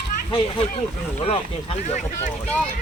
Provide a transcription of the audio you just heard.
ให้พูดหัวลอกเพียงครั้งเดียวก็พอ